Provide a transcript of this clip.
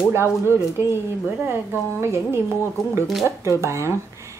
Đâu nữa rồi cái bữa đó con mới dẫn đi mua cũng được ít rồi bạn.